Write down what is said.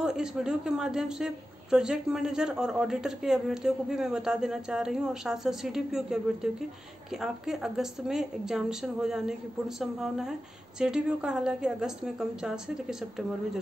तो इस वीडियो के माध्यम से प्रोजेक्ट मैनेजर और ऑडिटर के अभ्यर्थियों को भी मैं बता देना चाह रही हूँ और साथ साथ CDPO के अभ्यर्थियों की कि आपके अगस्त में एग्जामिनेशन हो जाने की पूर्ण संभावना है। CDPO का हालांकि अगस्त में कम चांस है, लेकिन सितंबर में।